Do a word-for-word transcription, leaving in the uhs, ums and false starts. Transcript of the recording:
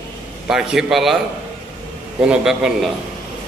পাখি পালা কোনো ব্যাপার না।